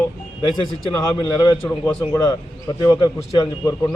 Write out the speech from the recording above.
దయచేసి ఇచ్చిన హామీలు నెరవేర్చడం కోసం కూడా ప్రతి ఒక్కరు కృషి చేయాలని చెప్పి కోరుకుంటున్నాం.